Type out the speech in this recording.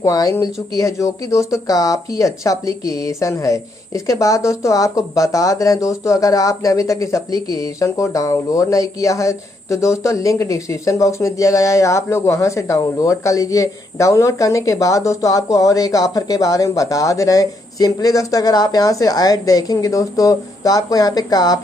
Coin मिल चुकी है, जो कि दोस्तों काफ़ी अच्छा एप्लीकेशन है। इसके बाद दोस्तों आपको बता दे रहे हैं दोस्तों, अगर आपने अभी तक इस एप्लीकेशन को डाउनलोड नहीं किया है तो दोस्तों link description box में दिया गया है, आप लोग वहां से डाउनलोड कर लीजिए। डाउनलोड करने के बाद दोस्तों आपको और एक ऑफर के बारे में बता दे रहे हैं। सिंपली दोस्तों अगर आप यहां से ऐड देखेंगे दोस्तों तो आपको यहाँ पे काफ़ी